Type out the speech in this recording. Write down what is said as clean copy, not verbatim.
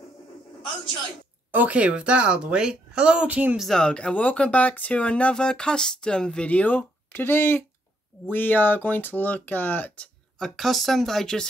OJ! Okay, with that out of the way, hello Team Zug, and welcome back to another custom video. Today, we are going to look at a custom that I just